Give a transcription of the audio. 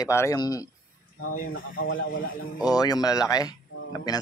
Pare yung Oo, yung nakakawala-wala lang. Oo, yung malalaki na.